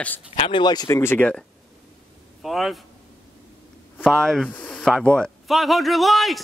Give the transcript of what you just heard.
How many likes do you think we should get? 5. Five, five what? 500 likes!